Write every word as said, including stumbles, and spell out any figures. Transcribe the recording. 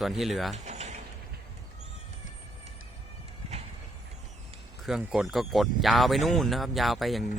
ส่วนที่เหลือ เครื่องกดก็กดยาวไปนู่นนะครับ ยาวไปอย่าง